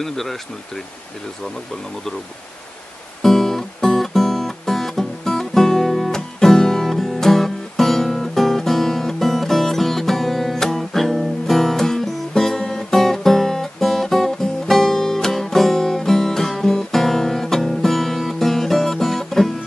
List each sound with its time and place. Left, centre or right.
0.0 s speech: centre
3.2 s music: centre